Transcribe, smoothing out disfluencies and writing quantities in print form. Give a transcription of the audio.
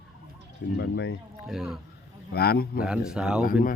ขึ้นบ้านใหม่ เออ หลาน หลานสาวเป็น